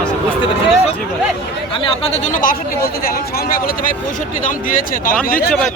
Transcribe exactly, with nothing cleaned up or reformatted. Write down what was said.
বুঝতে পেরেছি দর্শক, আমি আপনাদের জন্য বাষট্টি বলতে চাইলাম, শাওন ভাই বলেছে ভাই পঁয়ষট্টি দাম দিয়েছে, তাও দাম দিচ্ছে ভাই।